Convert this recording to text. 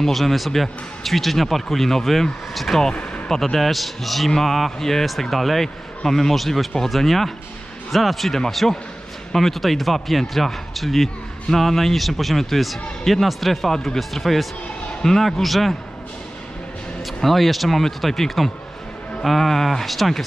Możemy sobie ćwiczyć na parku linowym, czy to pada deszcz, zima jest, tak dalej. Mamy możliwość pochodzenia. Zaraz przyjdę, Masiu. Mamy tutaj dwa piętra, czyli na najniższym poziomie tu jest jedna strefa, a druga strefa jest na górze. No i jeszcze mamy tutaj piękną ściankę.